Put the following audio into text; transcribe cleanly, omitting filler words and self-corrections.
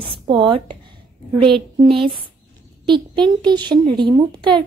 Spot, redness, pigmentation remove कर।